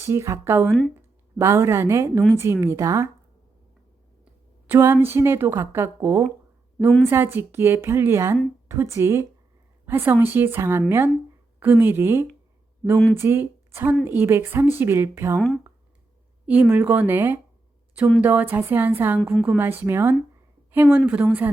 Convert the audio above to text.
가까운 마을 안의 농지입니다. 조암 시내도 가깝고 농사 짓기에 편리한 토지, 화성시 장안면 금이리 농지 1231평. 이 물건에 좀 더 자세한 사항 궁금하시면 행운부동산.